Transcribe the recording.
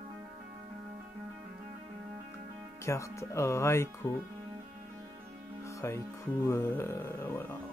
Carte Raikou. Raikou, voilà.